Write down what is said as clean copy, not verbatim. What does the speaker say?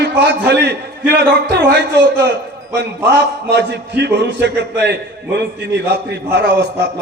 Pass झाली, तिला doctor व्हायचं होतं, पण बाप माझी फी भरू शकत नाही म्हणून तिने रात्री 12 वाजता आपला.